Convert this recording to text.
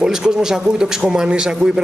Πολύς κόσμος ακούει τοξικομανείς, ακούει.